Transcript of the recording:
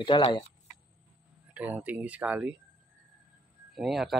Beda lah ya. Ada yang tinggi sekali. Ini akan.